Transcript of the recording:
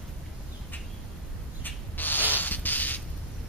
(no speech)